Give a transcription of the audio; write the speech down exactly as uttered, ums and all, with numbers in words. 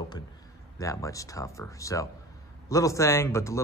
Open that much tougher. So little thing, but the little